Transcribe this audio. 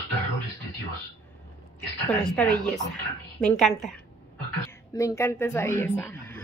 Terrores de Dios Con esta belleza. Me encanta. Me encanta esa belleza.